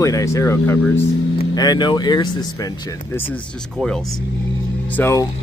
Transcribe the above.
Really nice aero covers and no air suspension. This is just coils. So.